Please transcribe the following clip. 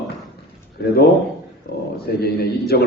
그래도 세계인의 인정을.